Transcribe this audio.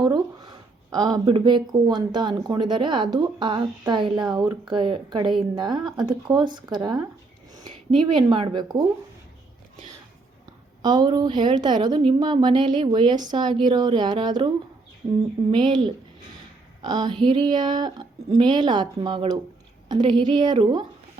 ಅವರು ಬಿಡಬೇಕು ಅಂತ ಅಂದ್ಕೊಂಡಿದ್ದಾರೆ, ಅದು ಆಗ್ತಾಯಿಲ್ಲ ಅವ್ರ ಕಡೆಯಿಂದ. ಅದಕ್ಕೋಸ್ಕರ ನೀವೇನು ಮಾಡಬೇಕು, ಅವರು ಹೇಳ್ತಾ ಇರೋದು ನಿಮ್ಮ ಮನೆಯಲ್ಲಿ ವಯಸ್ಸಾಗಿರೋರು ಯಾರಾದರೂ ಮೇಲ್, ಹಿರಿಯ ಮೇಲ್ ಆತ್ಮಗಳು ಅಂದರೆ ಹಿರಿಯರು.